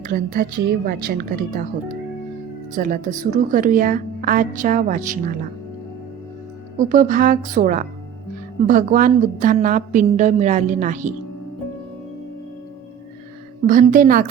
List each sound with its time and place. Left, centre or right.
0.0 s a woman's voice: right
2.7 s a woman's voice: right
6.7 s a woman's voice: right
13.7 s a woman's voice: right